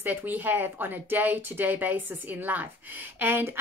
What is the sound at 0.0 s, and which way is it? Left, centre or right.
Speech, right.